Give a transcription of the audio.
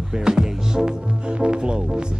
Variations of flows.